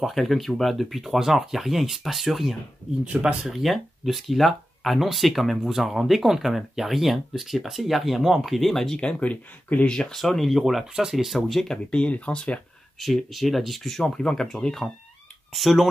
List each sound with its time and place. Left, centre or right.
0.1 s speech: centre
3.1 s speech: right
3.4 s speech: centre
9.0 s speech: left
9.8 s speech: centre
10.1 s speech: centre
10.6 s speech: centre
11.6 s speech: centre
13.0 s speech: centre
14.0 s speech: centre
15.5 s speech: centre